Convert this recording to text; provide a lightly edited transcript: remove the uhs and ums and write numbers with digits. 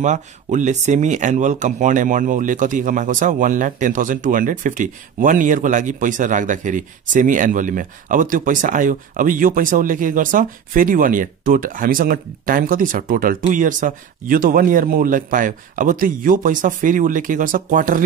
उसले semi annual compound एमाउन्टमा उसले कति कमाएको छ? 1,10,250 1 इयरको लागि पैसा राख्दाखेरि सेमी एनुअलीमा। अब त्यो पैसा आयो। अब यो पैसा उसले के गर्छ फेरि 1 इयर टोटल हामीसँग टाइम कति छ? टोटल 2 इयर छ। यो त 1 इयरमा उसले पायो। अब त्यो यो पैसा फेरि उसले के गर्छ? क्वार्टरली।